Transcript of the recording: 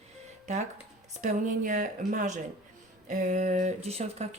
Tak? Spełnienie marzeń. Dziesiątka.